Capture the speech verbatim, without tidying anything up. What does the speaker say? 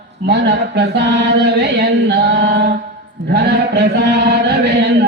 ಮನ ಪ್ರಸಾದವೆಯನ್ನ ಘನ ಪ್ರಸಾದವೆಯನ್ನ.